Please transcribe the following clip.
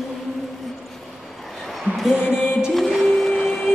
Benedict.